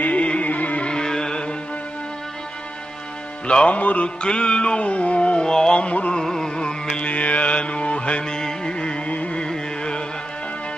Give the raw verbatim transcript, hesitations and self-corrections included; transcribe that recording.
العمر كله عمر مليان وهنية.